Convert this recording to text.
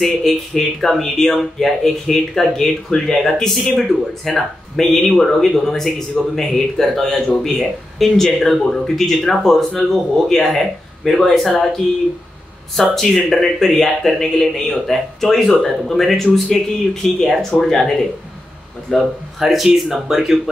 एक हेट का मीडियम या एक हेट का गेट खुल जाएगा किसी के भी टूवर्ड्स, है ना। मैं ये नहीं बोल रहा हूँ कि दोनों में से किसी को भी मैं हेट करता हूँ या जो भी है, इन जनरल बोल रहा हूँ, क्योंकि जितना पर्सनल वो हो गया है, मेरे को ऐसा लगा कि सब चीज़ इंटरनेट पे रिएक्ट करने के लिए नहीं होता है, चॉइस होता है। तो मैंने चूज़ किया कि ठीक है यार, छोड़ जाने दे, मतलब हर चीज़ नंबर के ऊपर।